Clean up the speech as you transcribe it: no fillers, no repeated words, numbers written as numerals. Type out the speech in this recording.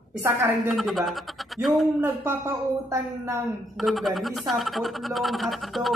Isa ka rin dun, di ba? Yung nagpapautang ng longganisa, putlong, hotdog.